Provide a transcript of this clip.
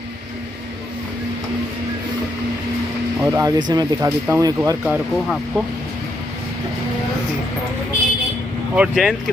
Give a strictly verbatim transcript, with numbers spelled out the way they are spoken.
और आगे से मैं दिखा देता हूँ एक बार कार को आपको। और जयंत।